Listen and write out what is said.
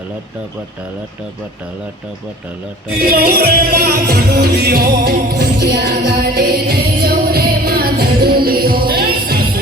લટ પટ લટ પટ લટ પટ લટ. ગાડે નહીં જઉં રે માં ધડુલિયો.